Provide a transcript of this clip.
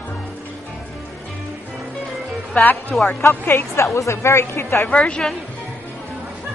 Back to our cupcakes. That was a very cute diversion.